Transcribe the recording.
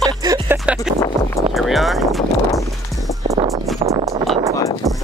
Here we are. Lot 5.